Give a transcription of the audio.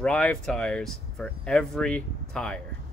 Drive tires for every tire.